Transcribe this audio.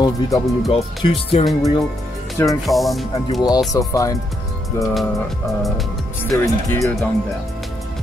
VW Golf 2 steering wheel, steering column, and you will also find the steering gear down there.